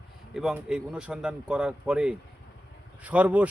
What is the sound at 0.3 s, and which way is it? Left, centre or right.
Speech, centre.